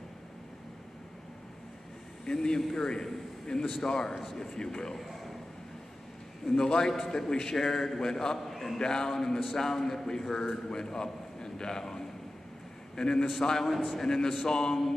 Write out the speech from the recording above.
In the Empyrean, in the stars, if you will. And the light that we shared went up and down, and the sound that we heard went up and down. And in the silence and in the song